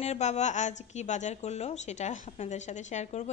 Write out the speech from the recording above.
বাবা আজ কি বাজার করলো সেটা আপনাদের সাথে শেয়ার করব।